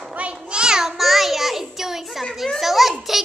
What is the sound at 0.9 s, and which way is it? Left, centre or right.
Child singing, centre.